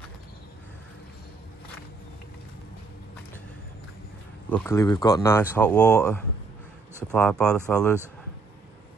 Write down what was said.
Luckily we've got nice hot water supplied by the fellas.